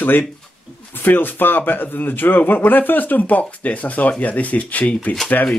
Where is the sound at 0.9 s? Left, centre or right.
Left.